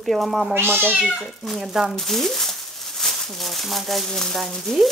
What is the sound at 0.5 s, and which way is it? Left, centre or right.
Cat, right.